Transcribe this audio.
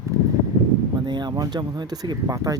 মানে আমার যা মনে হইতেছে কি পাতায়।